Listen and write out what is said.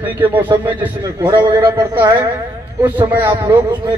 के मौसम में जिसमें कोहरा वगैरह पड़ता है उस समय आप लोग उसमें।